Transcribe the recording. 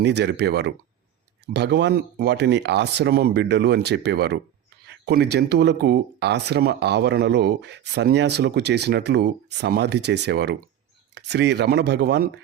జరిపేవారు. భగవాన్ వాటిని ఆశ్రమం బిడ్డలు అని చెప్పేవారు. కొన్ని జంతువులకు ఆశ్రమ ఆవరణలో సన్యాసులకు చేసినట్లు సమాధి చేసేవారు. శ్రీ రమణ భగవాన్.